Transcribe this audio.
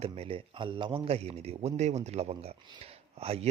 ಮೇಲೆ ಆ ಲವಂಗ ಏನಿದೆಯೋ, ಒಂದೇ ಒಂದು ಲವಂಗ, ಆ.